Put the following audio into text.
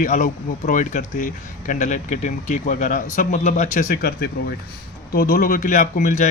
Allow provide करते हैं, candle light के टाइम केक वगैरह सब मतलब अच्छे से करते प्रोवाइड। तो दो लोगों के लिए आपको मिल जाएगा।